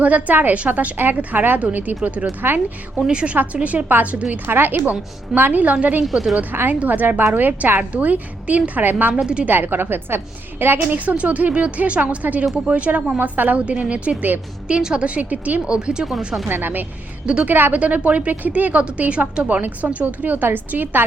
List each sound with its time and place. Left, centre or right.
0.0 s a woman's voice: right
0.9 s a woman's voice: right
3.1 s a woman's voice: centre
4.4 s a woman's voice: right
6.1 s a woman's voice: centre
6.5 s a woman's voice: right
9.1 s a woman's voice: right
9.5 s a woman's voice: right
11.2 s a woman's voice: right
13.1 s a woman's voice: right
13.7 s a woman's voice: right
15.0 s a woman's voice: right
15.6 s speech: centre
16.5 s a woman's voice: right